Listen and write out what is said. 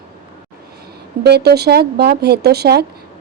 বেতো শাক বা ভেতো শাক।